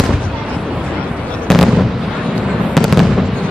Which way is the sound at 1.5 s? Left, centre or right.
Centre.